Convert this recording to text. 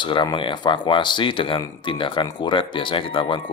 Segera mengevakuasi dengan tindakan kuret, biasanya kita lakukan.